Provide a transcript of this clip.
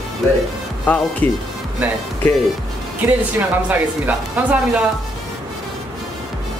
네. 아, 오케이. 네. 오케이. 기대해 주시면 감사하겠습니다. 감사합니다.